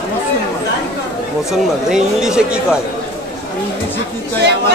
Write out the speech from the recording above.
মুসলমান। এই ইংলিশে কি কয়? ইংলিশে কি কয়?